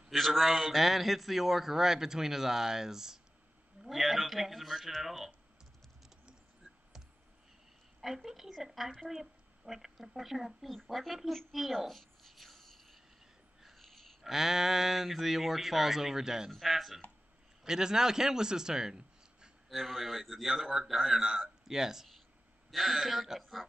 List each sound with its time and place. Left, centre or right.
0.1 s a man's voice: centre
8.3 s a man's voice: centre
13.6 s a sound: centre
16.5 s a man's voice: centre
17.6 s a man's voice: centre
19.7 s a man's voice: centre